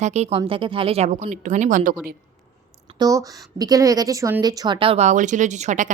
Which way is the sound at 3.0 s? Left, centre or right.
Centre.